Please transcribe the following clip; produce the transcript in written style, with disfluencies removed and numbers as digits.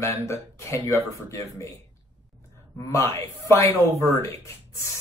Can You Ever Forgive Me? My final verdict.